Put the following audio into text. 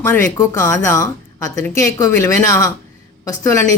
మనం ఎక్కువ కాదా? అతనికే ఎక్కువ విలువైన వస్తువులన్నీ.